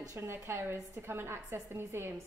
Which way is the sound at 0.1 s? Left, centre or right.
Right.